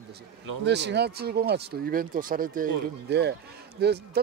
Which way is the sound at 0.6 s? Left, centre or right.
Right.